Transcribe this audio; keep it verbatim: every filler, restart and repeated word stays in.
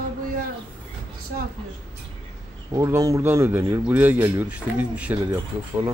Bu ya şey yapıyor. Oradan buradan ödeniyor. Buraya geliyor. İşte biz bir şeyler yapıyoruz falan.